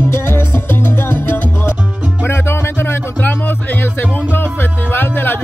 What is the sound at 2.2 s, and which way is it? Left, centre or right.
Music, left.